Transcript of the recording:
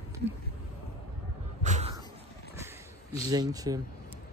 Gente.